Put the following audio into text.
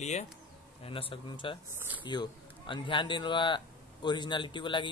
लिए हेर्न सक्नुहुन्छ यो। अनि ध्यान दिनु होला ओरिजिनालिटीको लागि।